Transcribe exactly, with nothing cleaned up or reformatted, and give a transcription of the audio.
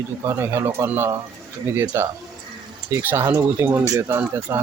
दुकानं ह्या लोकांना तुम्ही देता, एक सहानुभूती म्हणून देता आणि त्याचा.